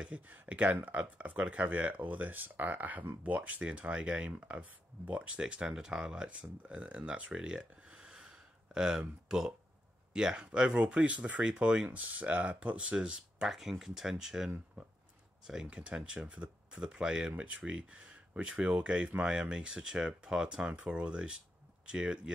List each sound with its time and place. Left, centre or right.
0.3 s speech: right; by 10.4 s centre
10.4 s speech: right
12.5 s speech: centre
13.5 s speech: centre
15.7 s speech: right